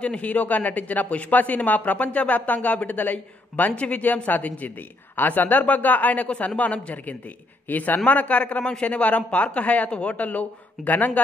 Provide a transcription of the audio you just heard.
హీరోగా నటించిన పుష్ప సినిమా ప్రపంచవ్యాప్తంగా విడుదలై మంచి విజయం సాధించింది. ఆ సందర్భంగా ఆయనకు సన్మానం జరిగింది. ఈ సన్మాన కార్యక్రమం శనివారం పార్క్ హయాత్ హోటల్లో ఘనంగా.